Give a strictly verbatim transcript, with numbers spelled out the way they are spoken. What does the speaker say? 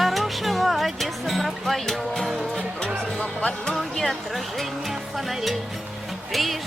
Хорошего Одесса пропоет, бросит вам под ноги отражение фонарей. Приезжайте.